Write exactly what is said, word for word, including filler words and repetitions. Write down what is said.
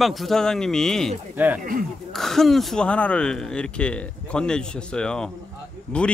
구사장님이 네. 큰 수 하나를 이렇게 건네주셨어요. 물이.